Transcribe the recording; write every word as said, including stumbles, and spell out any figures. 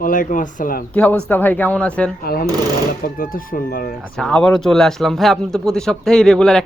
ওয়ালাইকুম আসসালাম। কি অবস্থা ভাই, কেমন আছেন? আলহামদুলিল্লাহ, আল্লাহ পাক যথেষ্ট ভালো রাখছে। আচ্ছা, আবারও চলে আসলাম ভাই। আপনি তো প্রতি সপ্তাহেই রেগুলার।